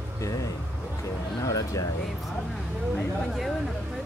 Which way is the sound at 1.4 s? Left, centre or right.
Left.